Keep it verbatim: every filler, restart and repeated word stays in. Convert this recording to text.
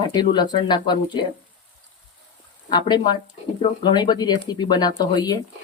વાટેલું લસણ નાખવાનું છે. આપણે મિત્રો ઘણી બધી રેસીપી બનાવતા હોઈએ.